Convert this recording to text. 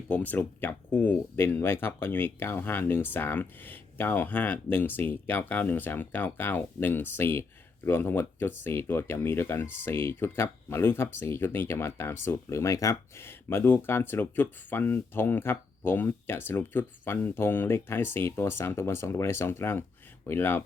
ผมสรุปจับคู่เด่นไว้ครับก็จะมี 9513 9514 9913 9914 รวมทั้งหมดชุด 4 ตัวจะมีด้วยกัน 4 ชุดครับ มาลุ้นครับ 4 ชุดนี้จะมาตามสูตรหรือไม่ครับ มาดูการสรุปชุดฟันธงครับ ผมจะสรุปชุดฟันธงเลขท้าย 4 ตัว 3 ตัวบน 2 ตัวบน2ตารางเวลา